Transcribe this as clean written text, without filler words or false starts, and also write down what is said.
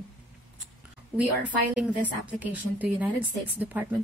We are filing this application to United States Department